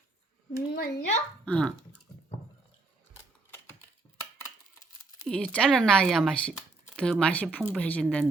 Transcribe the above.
정말요? 어. 이 잘라놔야 더 맛이 풍부해진다.